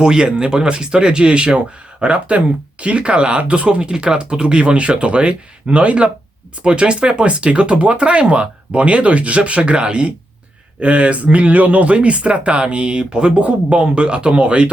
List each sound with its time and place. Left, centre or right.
0.0 s speech: right